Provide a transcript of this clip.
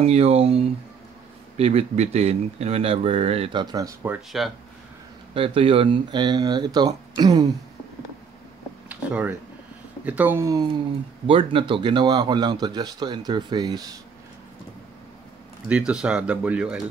Yung bibit-bitin and whenever ita-transport siya. Ito yun, ito, sorry. Itong board na to, ginawa ko lang to just to interface dito sa WLS.